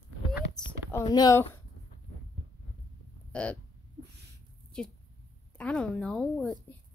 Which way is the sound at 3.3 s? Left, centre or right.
Centre.